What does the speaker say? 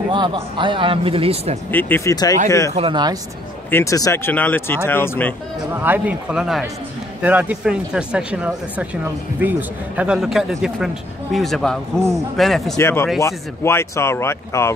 Well, I am Middle Eastern. If you take I've been colonized. Intersectionality tells me. I've been colonized. There are different intersectional views. Have a look at the different views about who benefits from racism. Whites are right, are